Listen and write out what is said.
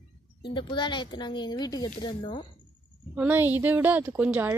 இந்த புதா நேற்று நாங்கள் எங்கள் வீட்டுக்கு எடுத்துகிட்டு வந்தோம். ஆனால் இதை விட அது கொஞ்சம்.